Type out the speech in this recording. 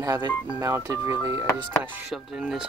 Have it mounted really. I just kind of shoved it in this